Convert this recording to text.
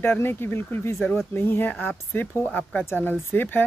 डरने की बिल्कुल भी ज़रूरत नहीं है, आप सेफ हो, आपका चैनल सेफ है।